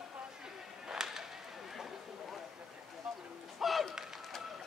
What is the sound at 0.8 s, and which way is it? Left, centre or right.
Whip, centre.